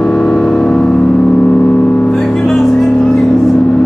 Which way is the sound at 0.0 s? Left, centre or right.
Centre.